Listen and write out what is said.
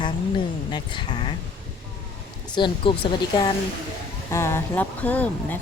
รั้งหนึ่งนะคะ ส่วนกลุ่มสวัสดิการ รับเพิ่มนะ